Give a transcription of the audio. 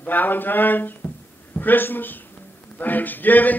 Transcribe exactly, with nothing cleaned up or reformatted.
Valentine's, Christmas, Thanksgiving.